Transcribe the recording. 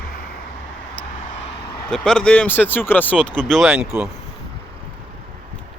Тепер дивимося цю красотку біленьку.